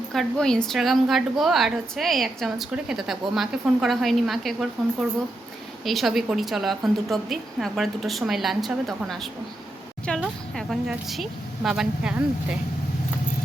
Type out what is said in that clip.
ঘাটবো, Instagram ঘাটবো, আর হচ্ছে এই এক চামচ করে খেতে থাকবো। মাকে ফোন করা হয়নি, মাকে একবার ফোন করব। এইসবই করি। চলো এখন 2টো অবধি, একবার 2টোর সময় লাঞ্চ হবে, তখন আসবো। চলো এখন যাচ্ছি বাবানকে আনতে।